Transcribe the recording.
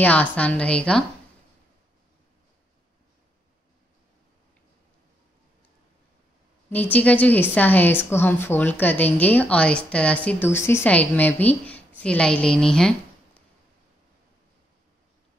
आसान रहेगा। नीचे का जो हिस्सा है इसको हम फोल्ड कर देंगे और इस तरह से दूसरी साइड में भी सिलाई लेनी है।